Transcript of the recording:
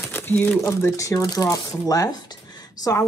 Few of the teardrops left. So I